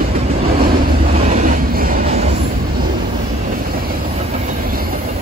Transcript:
(no speech)